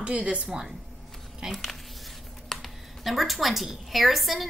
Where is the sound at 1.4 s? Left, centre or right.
Centre.